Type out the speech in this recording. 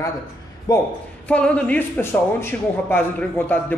Nada. Bom, falando nisso, pessoal, onde chegou um rapaz, entrou em contato, deu